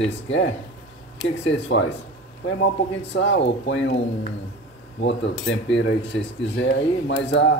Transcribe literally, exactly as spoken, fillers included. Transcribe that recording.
Vocês querem, o que que vocês fazem? Põe mais um pouquinho de sal, ou põe um outro tempero aí que vocês quiserem aí, mas a